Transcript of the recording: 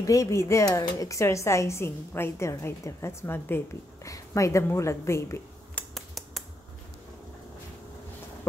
Baby there exercising right there, right there. That's my baby. My damulag baby.